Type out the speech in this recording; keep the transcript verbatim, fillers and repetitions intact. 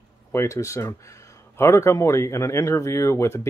Way too soon. Haruka Mori, in an interview with